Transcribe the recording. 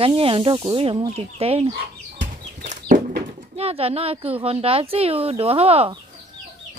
Cái nhà đó cũng là mua thịt té nè. Nhà chả nói cứ hòn đá chịu đùa hả?